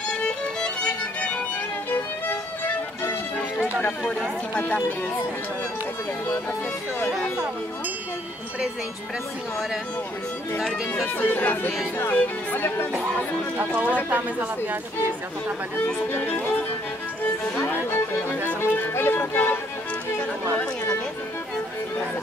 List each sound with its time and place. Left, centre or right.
0.1 s music: centre
1.9 s music: left
11.1 s speech: left
13.6 s speech: right
17.6 s speech: left
18.9 s music: left